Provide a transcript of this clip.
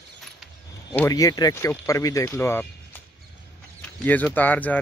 और ये ट्रैक के ऊपर भी देख लो आप, ये जो तार जा